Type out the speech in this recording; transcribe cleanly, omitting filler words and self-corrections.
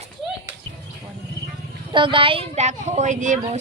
তো গাইস দেখো, ওই যে।